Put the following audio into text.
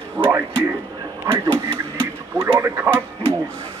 Right in. I don't even need to put on a costume.